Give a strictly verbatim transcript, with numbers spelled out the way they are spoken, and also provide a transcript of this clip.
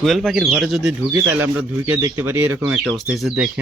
কোয়েল পাখির ঘরে যদি ঢুকি তাহলে আমরা ঢুকে দেখতে পারি এরকম একটা অবস্থা। এই যে দেখেন।